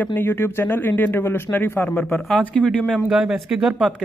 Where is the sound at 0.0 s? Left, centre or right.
Left.